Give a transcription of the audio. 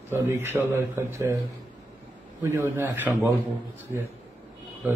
তো রিক্সাওয়ালার কাছে ওই যে ওই একসঙ্গে গল্প হচ্ছে।